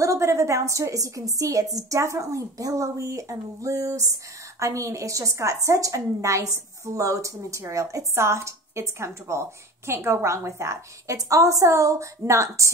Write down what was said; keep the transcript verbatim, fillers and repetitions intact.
Little bit of a bounce to it. As you can see, it's definitely billowy and loose. I mean, it's just got such a nice flow to the material. It's soft, it's comfortable. Can't go wrong with that. It's also not too